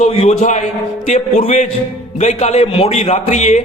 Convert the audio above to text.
યોજાય તે પૂર્વે જ ગઈકાલે મોડી રાત્રિએ.